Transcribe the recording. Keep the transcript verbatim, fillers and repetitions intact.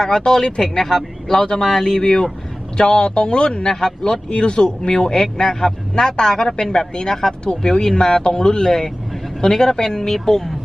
จาก Auto l i p t e c h นะครับ เราจะมารีวิวจอตรงรุ่นนะครับ รถ Isuzu Mu X นะครับ หน้าตาก็จะเป็นแบบนี้นะครับ ถูก built-in มาตรงรุ่นเลย ตัวนี้ก็จะเป็นมีปุ่ม